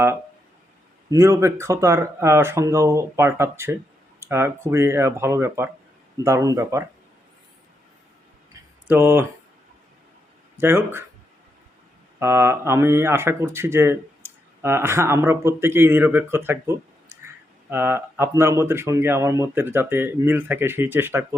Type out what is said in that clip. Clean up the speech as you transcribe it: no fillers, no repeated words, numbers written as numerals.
নিরপেক্ষতার সংজ্ঞাও পাল্টাচ্ছে। খুবই ভালো ব্যাপার, দারুণ ব্যাপার। তো যাই হোক, আমি আশা করছি যে আমরা প্রত্যেকেই নিরপেক্ষ থাকব। আপনার মতের সঙ্গে আমার মতের যাতে মিল থাকে সেই চেষ্টা।